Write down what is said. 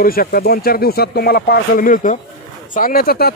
करू शकता. 2-4 दिवसात तुम्हाला पार्सल मिळतं. सांगण्याचं.